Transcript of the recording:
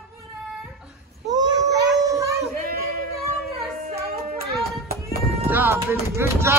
Congratulations, baby girl. We are so proud of you. Good job, Billy. Good job.